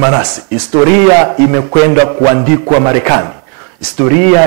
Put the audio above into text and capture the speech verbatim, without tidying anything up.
Nasi historia imekwenda kuandikwa Marekani. Historia.